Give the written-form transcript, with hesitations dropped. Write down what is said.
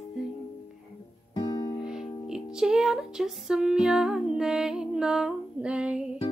잊지 않아줬으면 해, 너네.